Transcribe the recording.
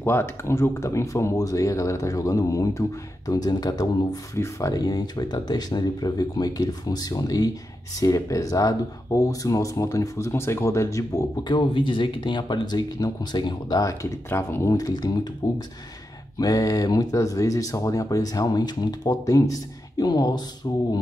4, que é um jogo que tá bem famoso aí, a galera tá jogando muito, estão dizendo que até o novo Free Fire aí, a gente vai estar testando ali para ver como é que ele funciona aí, se ele é pesado ou se o nosso Motone Fusion consegue rodar ele de boa, porque eu ouvi dizer que tem aparelhos aí que não conseguem rodar, que ele trava muito, que ele tem muito bugs, muitas das vezes eles só rodam em aparelhos realmente muito potentes, e o nosso